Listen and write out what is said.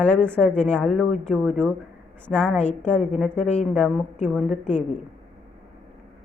ಮಲವಿಸರ್ಜನೆ, ಹಲ್ಲು ಉಜ್ಜುವುದು, ಸ್ನಾನ ಇತ್ಯಾದಿ ದಿನಚರಿಯಿಂದ ಮುಕ್ತಿ ಹೊಂದುತ್ತೇವೆ.